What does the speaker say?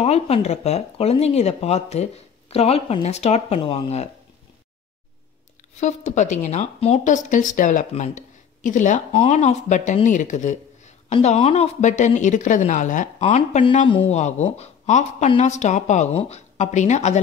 Crawl பண்ணுறப்ப குழந்தைங்க இதை பார்த்து க்ரால் பண்ண ஸ்டார்ட் பண்ணுவாங்க. ஃபிஃப்த் பார்த்தீங்கன்னா motor skills development. இதில் on off button இருக்குது. அந்த on off button இருக்கிறதுனால ஆன் பண்ணால் மூவ் ஆகும், ஆஃப் பண்ணால் ஸ்டாப் ஆகும் அப்படின்னு.